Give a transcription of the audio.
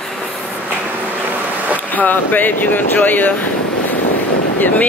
Babe, you enjoy your meal.